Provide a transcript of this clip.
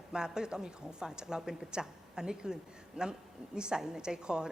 มาก็จะต้องมีของฝากจากเราเป็นประจำอันนี้คือน้ำนิสัยในใจคอ